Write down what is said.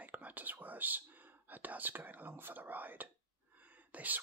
Make matters worse, her dad's going along for the ride. They